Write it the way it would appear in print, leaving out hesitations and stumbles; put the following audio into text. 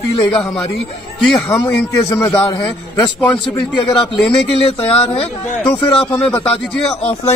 लेगा हमारी कि हम इनके जिम्मेदार हैं। रिस्पॉन्सिबिलिटी अगर आप लेने के लिए तैयार हैं तो फिर आप हमें बता दीजिए ऑफलाइन।